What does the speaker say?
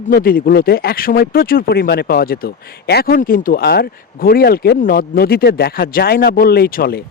নদীগুলোতে একসময় প্রচুর পরিমাণে পাওয়া যেত। এখন কিন্তু আর ঘড়িয়ালকে নদীতে দেখা যায় না বললেই চলে।